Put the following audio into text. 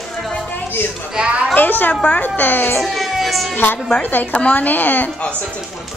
It's your birthday. Happy birthday. Come on in. September 21st.